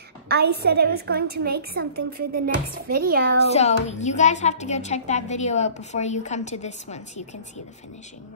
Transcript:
I said I was going to make something for the next video. So you guys have to go check that video out before you come to this one so you can see the finishing.